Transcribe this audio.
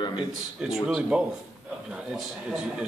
It's really both. It's